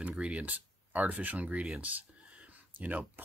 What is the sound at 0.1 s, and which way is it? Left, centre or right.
Speech, centre.